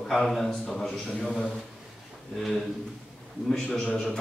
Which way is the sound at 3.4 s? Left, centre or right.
Centre.